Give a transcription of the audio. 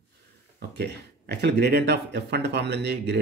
Okay, actual gradient of f అంటే formula ఏంది?